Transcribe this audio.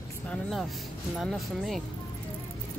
It's not enough. Not enough for me.